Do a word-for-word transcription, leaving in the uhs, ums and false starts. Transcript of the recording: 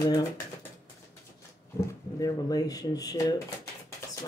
Them, their relationship.